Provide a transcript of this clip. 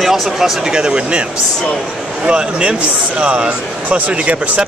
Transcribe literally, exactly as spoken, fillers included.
They also cluster together with nymphs. But nymphs uh, cluster together separately.